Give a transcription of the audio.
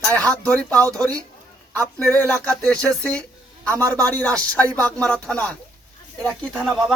তাই হাত ধরি পাও ধরি আপনার এলাকাতে এসেছি। আমার বাড়ি রাজশাহী বাগমারা থানা। এটা কি থানা বাবা?